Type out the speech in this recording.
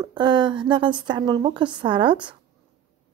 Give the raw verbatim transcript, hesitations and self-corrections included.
آه هنا غنستعملوا المكسرات.